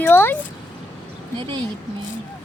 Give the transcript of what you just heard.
Nereye gitmiyor?